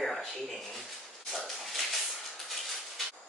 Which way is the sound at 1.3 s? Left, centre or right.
Centre.